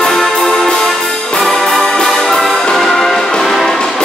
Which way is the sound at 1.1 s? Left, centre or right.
Left.